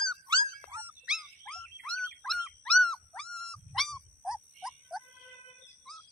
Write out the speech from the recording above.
(no speech)